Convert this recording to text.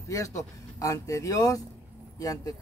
Manifiesto ante Dios y ante.